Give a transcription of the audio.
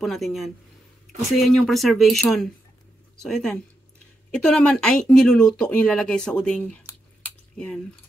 Po natin yan. Kasi yan yung preservation. So, ito. Ito naman ay niluluto, nilalagay sa uding. Yan.